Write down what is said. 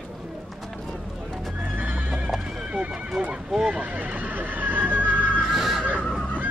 Koma, koma, koma.